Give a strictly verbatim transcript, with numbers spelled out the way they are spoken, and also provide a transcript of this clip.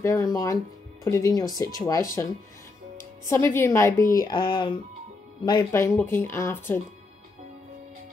Bear in mind, put it in your situation. Some of you may be, um, may have been looking after